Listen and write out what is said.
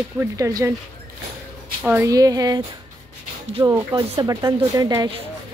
Liquid detergent. और ये है जो जिससे बर्तन धोते हैं, डैश।